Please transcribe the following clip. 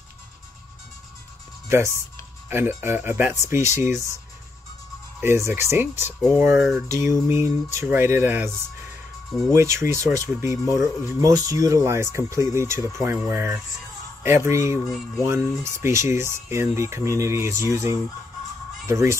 that species is extinct? Or do you mean to write it as which resource would be most utilized completely to the point where every one species in the community is using the resource?